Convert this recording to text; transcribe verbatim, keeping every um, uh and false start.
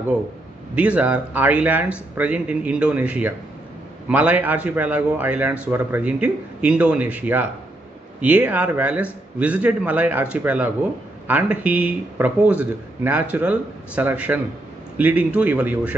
These are islands present in Indonesia. Malay Archipelago islands were present in Indonesia. A R Wallace visited Malay Archipelago and he proposed natural selection leading to evolution.